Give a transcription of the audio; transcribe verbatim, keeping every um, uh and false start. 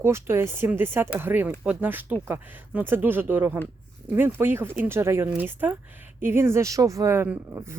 Коштує сімдесят гривень одна штука. Ну, це дуже дорого. Він поїхав в інший район міста, і він зайшов е, в